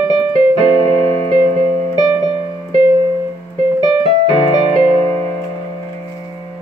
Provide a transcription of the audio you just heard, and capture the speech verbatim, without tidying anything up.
(no speech)